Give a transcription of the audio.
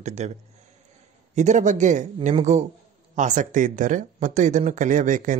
ಕೊಟ್ಟಿದ್ದೇವೆ. ಇದರ ಬಗ್ಗೆ ನಿಮಗೂ ಆಸಕ್ತಿ ಇದ್ದರೆ ಮತ್ತು ಇದನ್ನು ಕಲಿಯಬೇಕೆಂದು.